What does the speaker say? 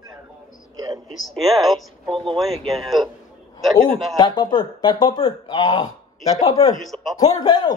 Again, he's pulled away again. Oh, back bumper, back bumper. Ah, back bumper. Corner panel.